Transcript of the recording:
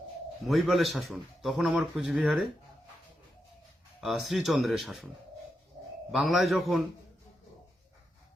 মহিপালের শাসন, তখন আমার কুচবিহারে শ্রীচন্দ্রের শাসন। বাংলায় যখন